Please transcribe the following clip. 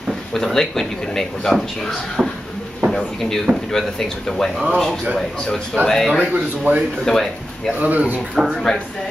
With a liquid, you can make ricotta cheese. You know, you can do other things with the whey. Oh, okay. The whey. So it's the whey. The liquid is the whey. The whey. Yeah. Other is curd. Right.